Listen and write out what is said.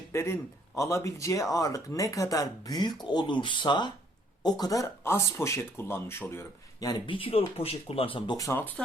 Poşetlerin alabileceği ağırlık ne kadar büyük olursa o kadar az poşet kullanmış oluyorum. Yani 1 kiloluk poşet kullanırsam 96